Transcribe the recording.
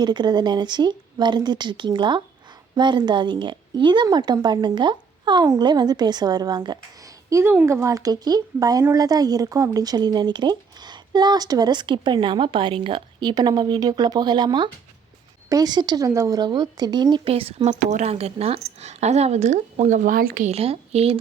இருக்கிறத நினச்சி வருந்திட்டு இருக்கீங்களா? வருந்தாதீங்க. இதை மட்டும் பண்ணுங்க, அவங்களே வந்து பேச வருவாங்க. இது உங்கள் வாழ்க்கைக்கு பயனுள்ளதாக இருக்கும் அப்படின்னு சொல்லி நினைக்கிறேன். லாஸ்ட் வரை ஸ்கிப் பண்ணாமல் பாருங்க. இப்போ நம்ம வீடியோக்குள்ளே போகலாமா? பேசிகிட்டு இருந்த உறவு திடீர்னு பேசாமல் போகிறாங்கன்னா, அதாவது உங்கள் வாழ்க்கையில் ஏதோ